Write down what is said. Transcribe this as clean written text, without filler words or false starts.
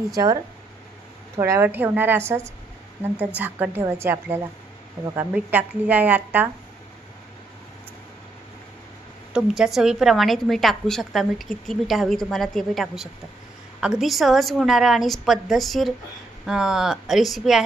हिच्यावर थोडा वेळ ठेवणार असंच, नंतर झाकण ठेवायचे आपल्याला. हे बघा, मीठ टाकलेलं आहे आता. तुमच्या चवीप्रमाणे तुम्ही टाकू शकता मीठ, किती मीठ हवी तुम्हाला ते बी टाकू शकता. अगदी सहज होणारा आणि पद्धतशीर रेसिपी आहे.